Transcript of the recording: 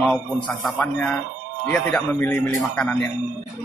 Maupun santapannya, dia tidak memilih-milih makanan yang.